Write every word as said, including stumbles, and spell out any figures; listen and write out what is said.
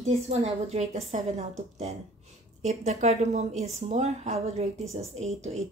This one I would rate a seven out of ten. If the cardamom is more, I would rate this as eight to eight.